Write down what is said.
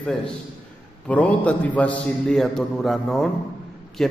Πρώτα τη βασιλεία των ουρανών και